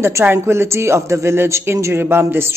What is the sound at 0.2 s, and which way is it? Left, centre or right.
Speech, right.